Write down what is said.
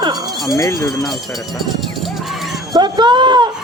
ఆ మెయిల్ చూడునా ఒకసారి అట్లా. తొక్కు.